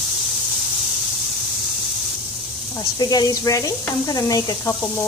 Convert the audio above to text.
Our spaghetti's ready. I'm going to make a couple more.